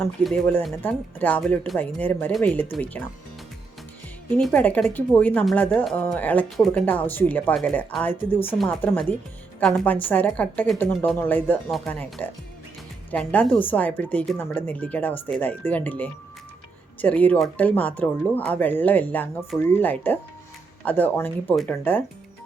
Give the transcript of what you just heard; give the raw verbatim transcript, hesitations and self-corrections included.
നമുക്ക് ഇതേപോലെ തന്നെ താൻ രാവിലെ തൊട്ട് വൈകുന്നേരം വരെ വെയിലത്ത് വെക്കണം. ഇനിയിപ്പോൾ ഇടയ്ക്കിടയ്ക്ക് പോയി നമ്മളത് ഇളക്കി കൊടുക്കേണ്ട ആവശ്യമില്ല. പകൽ ആദ്യത്തെ ദിവസം മാത്രം മതി, കാരണം പഞ്ചസാര കട്ട കിട്ടുന്നുണ്ടോ എന്നുള്ള ഇത് നോക്കാനായിട്ട്. രണ്ടാം ദിവസം ആയപ്പോഴത്തേക്കും നമ്മുടെ നെല്ലിക്കയുടെ അവസ്ഥ ഇതായി. ഇത് കണ്ടില്ലേ, ചെറിയൊരു ഒട്ടൽ മാത്രമേ ഉള്ളൂ. ആ വെള്ളമെല്ലാം അങ്ങ് ഫുള്ളായിട്ട് അത് ഉണങ്ങിപ്പോയിട്ടുണ്ട്.